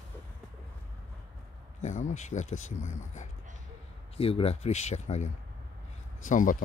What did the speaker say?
Ja, most leteszi majd magát. Kiugrál, frissek nagyon. Szombaton.